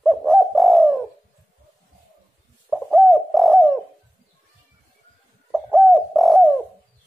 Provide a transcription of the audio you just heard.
(no speech)